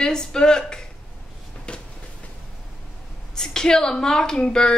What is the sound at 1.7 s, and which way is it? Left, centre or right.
Train, left.